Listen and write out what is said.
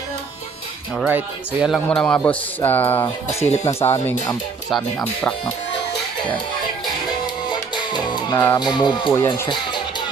Alright, so yan lang muna mga boss, pasilip lang sa aming amp rack, no. Yan. So na move po yan siya.